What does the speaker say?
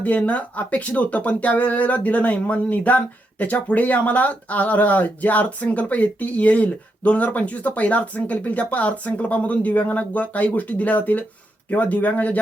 देणं अपेक्षित होतं, पण त्यावेळेला दिलं नाही. मग निदान त्याच्या पुढेही आम्हाला जे अर्थसंकल्प येईल, 2025चा पहिला अर्थसंकल्प येईल, त्या अर्थसंकल्पामधून दिव्यांगांना काही गोष्टी दिल्या जातील किंवा दिव्यांगाच्या ज्या.